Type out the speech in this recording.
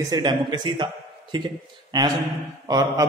से डेमोक्रेसी था, ठीक है, आया समझ। और अब।